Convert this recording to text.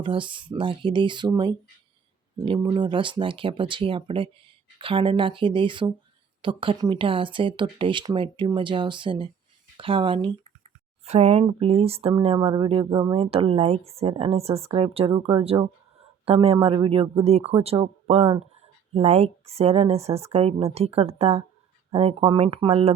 રસ નાખી દઈશું. મય લીંબુનો રસ નાખ્યા પછી આપણે ખાંડ નાખી દઈશું. તો ખટમીઠા હશે તો ટેસ્ટમાં એટલી મજા આવશે ને ખાવાની. ફ્રેન્ડ, પ્લીઝ તમને અમારો વિડીયો ગમે તો લાઇક, શેર અને સબસ્ક્રાઈબ જરૂર કરજો. તમે અમારો વિડીયો દેખો છો પણ લાઇક, શેર અને સબસ્ક્રાઈબ નથી કરતા અને કોમેન્ટમાં.